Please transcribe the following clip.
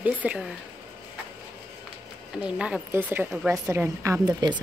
Visitor. I mean, not a visitor, a resident. I'm the visitor.